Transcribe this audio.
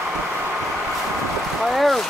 My hair.